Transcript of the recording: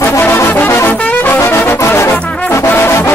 (no speech)